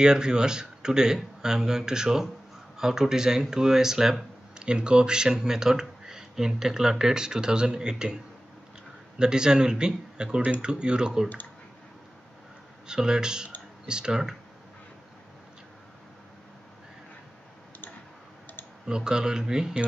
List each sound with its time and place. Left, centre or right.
0.0 s speech: centre
9.2 s speech: centre
12.8 s speech: centre
18.9 s speech: centre